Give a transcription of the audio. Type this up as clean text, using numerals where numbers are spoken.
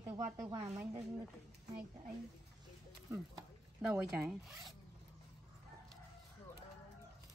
ទៅវត្តទៅវាមិញទៅថ្ងៃទៅអីដូរអីចា?